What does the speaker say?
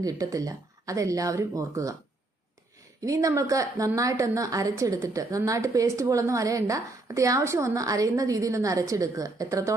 കിട്ടത്തില്ല. അതെല്ലാവരും ഓർക്കുക. ഇനി നമ്മൾക്ക് നന്നായിട്ടൊന്ന് അരച്ചെടുത്തിട്ട്, നന്നായിട്ട് പേസ്റ്റ് പോലൊന്നും അരയണ്ട, അത്യാവശ്യം ഒന്ന് അരയുന്ന രീതിയിലൊന്ന് അരച്ചെടുക്കുക. എത്രത്തോളം